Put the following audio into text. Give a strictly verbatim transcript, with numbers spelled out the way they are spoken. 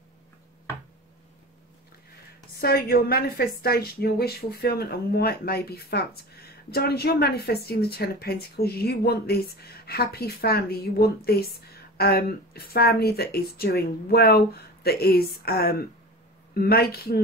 So your manifestation, your wish fulfillment, and why it may be fucked. Darlings, you're manifesting the Ten of Pentacles. You want this happy family. You want this um, family that is doing well, that is um, making